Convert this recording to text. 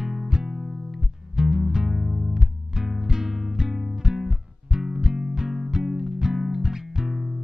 (no speech)